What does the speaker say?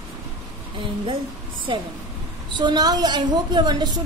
Angle 7. So now I hope you have understood.